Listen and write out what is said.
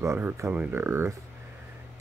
About her coming to Earth.